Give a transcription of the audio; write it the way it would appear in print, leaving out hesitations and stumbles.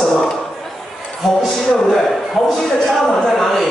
什么？红星对不对？红星的加油团在哪里？